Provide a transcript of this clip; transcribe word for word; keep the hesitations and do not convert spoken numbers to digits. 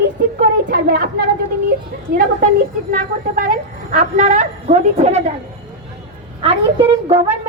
নিশ্চিত করেই ছাড়বে। আপনারা যদি নিরাপত্তা নিশ্চিত না করতে পারেন, আপনারা গদি ছেড়ে দেন। আর ইন্টারিম গভর্নমেন্ট।